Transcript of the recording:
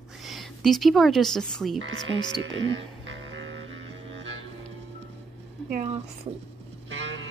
These people are just asleep. It's kind of stupid. They're all asleep.